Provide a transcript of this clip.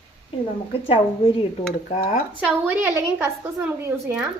ഇനി നമുക്ക് ചവ്വരി ഇട്ട് കൊടുക്കാം. ചവ്വരി അല്ലെങ്കിൽ കസ്കസ് നമുക്ക് യൂസ് ചെയ്യാം.